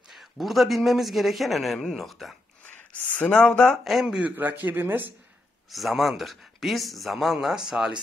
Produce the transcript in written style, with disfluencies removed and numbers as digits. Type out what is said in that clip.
Burada bilmemiz gereken önemli nokta. Sınavda en büyük rakibimiz zamandır. Biz zamanla salise.